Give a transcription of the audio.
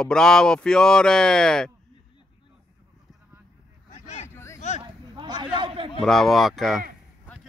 Bravo Fiore! Bravo H.